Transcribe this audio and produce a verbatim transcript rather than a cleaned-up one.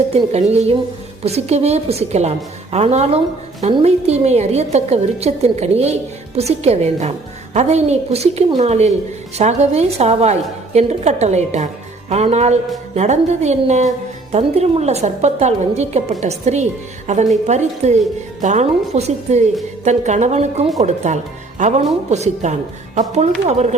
விருட்சத்தின் கனியையும் புசிக்கவே புசிக்கலாம். ஆனாலும் நன்மை தீமை அறியத்தக்க விருட்சத்தின் கனியை புசிக்க வேண்டாம். அதை நீ புசிக்கும் நாளில் சாகவே சாவாய் என்று கட்டளையிட்டார். ஆனால் நடந்தது என்ன? தந்திரமுள்ள சர்ப்பத்தால் வஞ்சிக்கப்பட்ட ஸ்திரீ அதனை பறித்து தானும் புசித்து தன் கணவனுக்கும் கொடுத்தாள். அவனும் புசித்தான். அப்பொழுது அவர்கள்.